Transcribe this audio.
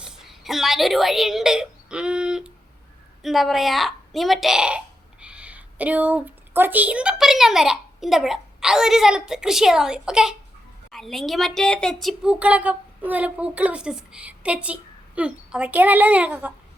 എന്നാലൊരു വഴിയുണ്ട്. എന്താ പറയുക, നീ മറ്റേ ഒരു കുറച്ച് ഈന്തപ്പഴം ഞാൻ തരാം. ഈന്തപ്പഴം അതൊരു സ്ഥലത്ത് കൃഷി ചെയ്താൽ മതി. ഓക്കെ. അല്ലെങ്കിൽ മറ്റേ തെച്ചിപ്പൂക്കളൊക്കെ, അതുപോലെ പൂക്കൾ ബിസിനസ്, തെച്ചി, അതൊക്കെ നല്ലത് നിനക്കൊക്കെ.